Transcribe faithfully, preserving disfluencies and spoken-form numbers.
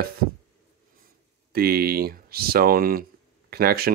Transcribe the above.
The sewn connection.